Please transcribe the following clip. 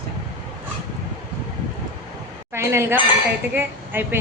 ఫైనల్గా వంట అయితే అయిపోయింది.